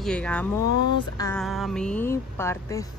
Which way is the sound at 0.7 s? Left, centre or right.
Right.